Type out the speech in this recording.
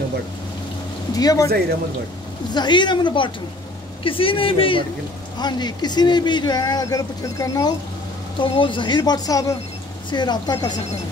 जी भट्ट, ज़हीर अहमद भट्ट। ज़हीर अहमद भट्ट। किसी ने भी, हाँ जी, किसी ने भी जो है अगर परचेज़ करना हो तो वो ज़हीर भट्ट साहब से राब्ता कर सकते हैं।